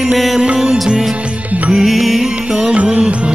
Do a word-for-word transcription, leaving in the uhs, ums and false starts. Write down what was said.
ने मुझे भी तुम।